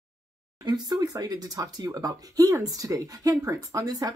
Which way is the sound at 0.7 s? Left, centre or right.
Right.